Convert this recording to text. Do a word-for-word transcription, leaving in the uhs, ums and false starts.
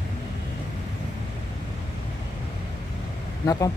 Na.